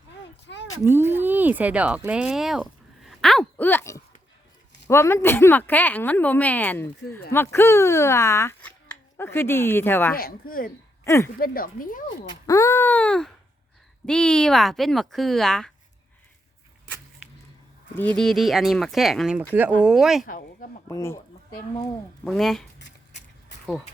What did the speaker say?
นี่ใส่ดอกแล้ว เอ้า เอื้อย ว่ามันเป็นหมากแข้ง มันบ่แม่น มะเขือ ก็คือดีแท้วะ แข้งคือ สิเป็นดอกเดียวว่ะ เออ ดีว่ะ เป็นมะเขือ ดีดีดี อันนี้หมากแข้ง อันนี้มะเขือ โอ้ย เขาก็หมาก เบิ่งนี่ โพด หมากแตงโม เบิ่งแน่ โอ้